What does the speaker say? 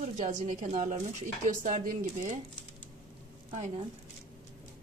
Kıvıracağız yine kenarlarını. Şu ilk gösterdiğim gibi. Aynen.